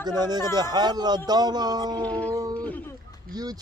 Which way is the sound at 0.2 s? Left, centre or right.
Centre.